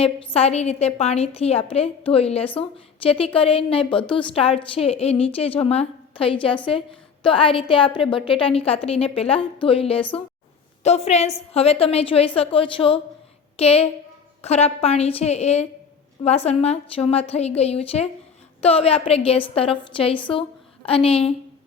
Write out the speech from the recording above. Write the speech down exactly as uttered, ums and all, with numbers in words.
સારી રીતે પાણીથી આપણે ધોઈ લેશું, જેથી કરીને બધું સ્ટાર્ચ છે એ નીચે જમા થઈ જશે. તો આ રીતે આપણે બટેટાની કાતરીને પહેલાં ધોઈ લેશું. તો ફ્રેન્ડ્સ, હવે તમે જોઈ શકો છો કે ખરાબ પાણી છે એ વાસણમાં જમા થઈ ગયું છે. તો હવે આપણે ગેસ તરફ જઈશું અને.